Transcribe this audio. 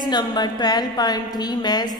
Number 12.3 maths.